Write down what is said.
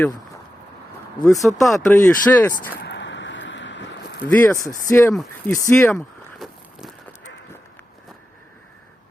Висота 3,6, вес 7,7.